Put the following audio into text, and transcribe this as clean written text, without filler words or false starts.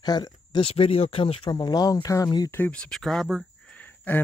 This video comes from a long-time YouTube subscriber, and